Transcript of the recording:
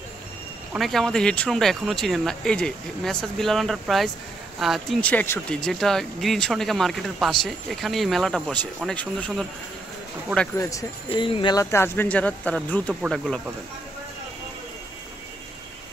অনেকে আমাদের হেড শোরুমটা এখনও চিনেন না। এই যে মেসার্স বিলাল এন্টারপ্রাইজ 361, যেটা গ্রিন স্বর্ণিকা মার্কেটের পাশে, এখানে এই মেলাটা বসে। অনেক সুন্দর সুন্দর প্রোডাক্ট রয়েছে। এই মেলাতে আসবেন যারা, তারা দ্রুত প্রোডাক্টগুলো পাবেন।